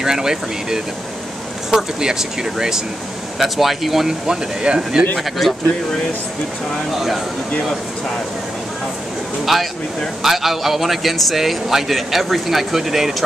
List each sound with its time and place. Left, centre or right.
0.0 s a man's voice: centre
4.3 s speech: centre
5.1 s a man's voice: centre
9.5 s a man's voice: centre